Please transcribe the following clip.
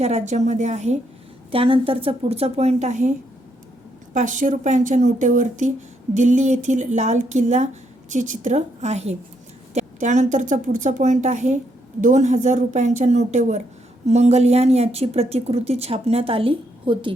राज्यामध्ये आहे. त्यानंतरचा पुढचा पॉईंट आहे, 500 रुपयांच्या नोटेवरती दिल्ली येथील लाल किल्लाचे चित्र आहे. त्यानंतरचा पुढचा पॉईंट आहे, 2000 रुपयांच्या नोटेवर मंगलयान याची प्रतिकृती छापण्यात आली होती.